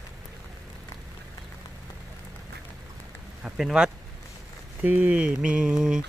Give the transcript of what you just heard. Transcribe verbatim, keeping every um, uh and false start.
เป็นวัด ที่มี